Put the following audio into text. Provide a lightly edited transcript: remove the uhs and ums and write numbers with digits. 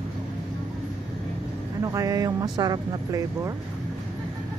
Ano kaya yung masarap na flavor?